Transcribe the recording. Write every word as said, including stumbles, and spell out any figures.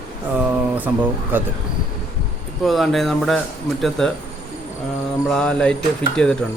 സംഭവം കത്തും. ഇപ്പോൾ ഏതാണ്ട് നമ്മുടെ മുറ്റത്ത് നമ്മൾ ആ ലൈറ്റ് ഫിറ്റ് ചെയ്തിട്ടുണ്ട്.